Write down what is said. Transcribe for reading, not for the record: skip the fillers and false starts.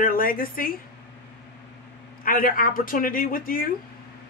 Their legacy, out of their opportunity with you.